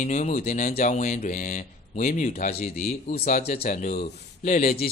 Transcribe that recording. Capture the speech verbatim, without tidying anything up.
နွေးမှုသင်တန်းကျောင်းဝင်းတွင်မွေးမြူထားရှိသည့်ဥစားကြက်ခြံတို့လှည့်လည်ကြည့်။